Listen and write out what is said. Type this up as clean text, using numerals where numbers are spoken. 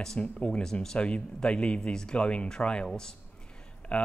organisms, so they leave these glowing trails.